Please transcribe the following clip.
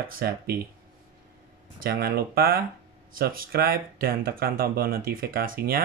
Xapi. Jangan lupa subscribe dan tekan tombol notifikasinya.